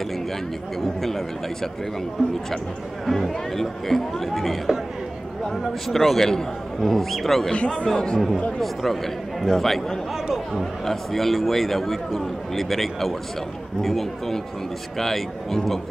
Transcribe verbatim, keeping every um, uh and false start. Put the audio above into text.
El engaño, que busquen la verdad y se atrevan a luchar. Es lo que les diría. Struggle, struggle, struggle, Yeah. fight. That's the only way that we could liberate ourselves. It won't come from the sky, it won't come.